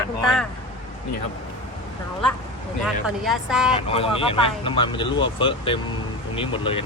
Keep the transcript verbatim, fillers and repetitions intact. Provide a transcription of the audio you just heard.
คุณต้า นี่ครับ เอาละเดี๋ยวนะขออนุญาตแทรก ผ่านออย ตัว ตรงนี้เห็นไหม เข้าไป น้ำมันมันจะรั่วเฟอะเต็มตรงนี้หมดเลย